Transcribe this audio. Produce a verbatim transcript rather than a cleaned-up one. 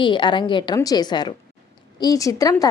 అరంగేట్రం చేశారు. ఈ చిత్రం.